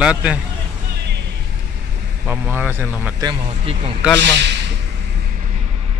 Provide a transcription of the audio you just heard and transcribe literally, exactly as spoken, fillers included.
Vamos a ver si nos metemos aquí con calma.